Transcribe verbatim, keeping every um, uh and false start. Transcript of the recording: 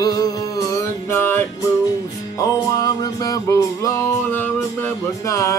Night moves. Oh, I remember, Lord, I remember night.